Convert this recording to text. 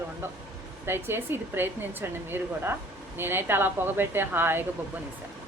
ఉండవు. దయచేసి ఇది ప్రయత్నించండి మీరు కూడా. నేనైతే అలా పొగబెట్టే హాయిగా బొబ్బనేసాను.